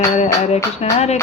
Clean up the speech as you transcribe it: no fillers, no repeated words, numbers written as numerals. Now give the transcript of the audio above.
Hare Hare Krishna Hare.